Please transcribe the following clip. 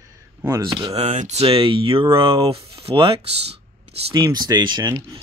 What is that? It's a Euroflex steam station.